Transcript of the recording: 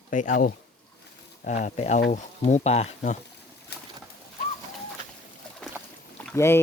ไปเอาหมูป่าเนาะ เย้